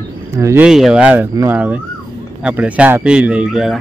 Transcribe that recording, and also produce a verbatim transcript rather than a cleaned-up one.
જોઈએ હવે આવે કે ન આવે, આપણે ચા પી લઈએ પેલા.